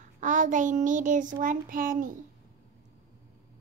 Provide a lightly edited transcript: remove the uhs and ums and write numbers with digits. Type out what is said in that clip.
All they need is one penny.